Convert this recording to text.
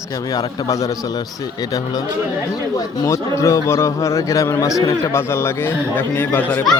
আজকে আমি আর একটা বাজারে চলে আসছি। এটা হলো মৈত্র বড়হর গ্রামের মাঝখানে একটা বাজার লাগে। দেখেন এই বাজারে।